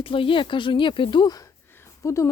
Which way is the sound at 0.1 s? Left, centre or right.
Left.